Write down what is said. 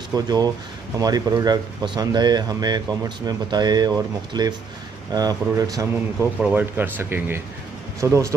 को जो हमारी प्रोडक्ट पसंद आए हमें कमेंट्स में बताए और मुख्तलिफ़ प्रोडक्ट्स हम उनको प्रोवाइड कर सकेंगे। सो दोस्तों।